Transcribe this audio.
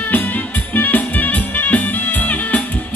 (no speech)